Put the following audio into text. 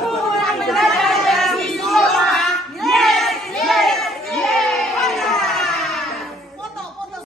Foto, foto.